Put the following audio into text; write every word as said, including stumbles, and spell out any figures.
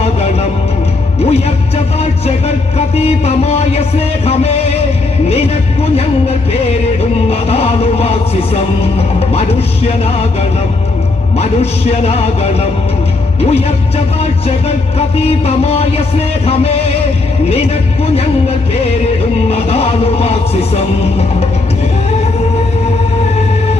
ണം. ഉയർച്ച താഴ്ചകൾക്കതീതമായ സ്നേഹമേ, നിനക്കു ഞങ്ങൾ പേരിടുന്നതാണു മാർക്സിസം. മനുഷ്യനാകണം, മനുഷ്യനാകണം. ഉയർച്ച താഴ്ചകൾക്കതീതമായ സ്നേഹമേ, നിനക്കു ഞങ്ങൾ പേരിടുന്നതാണു മാർക്സിസം.